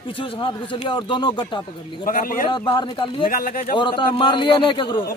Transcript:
पीछे से हाथ घुसलिए और दोनों गट्टा पकड़ लिए, गट्टा पकड़ बाहर निकाल लिए और मार लिए नहीं केकरो।